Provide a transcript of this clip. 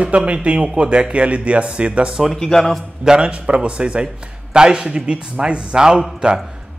E também tem o codec LDAC da Sony, que garante para vocês aí taxa de bits mais alta.